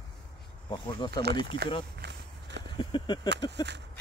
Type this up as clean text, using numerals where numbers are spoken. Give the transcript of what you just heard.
Похож на сомалийский пират.